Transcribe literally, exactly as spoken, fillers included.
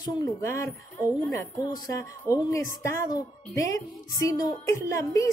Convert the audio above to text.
Un lugar o una cosa o un estado de, sino es la misma.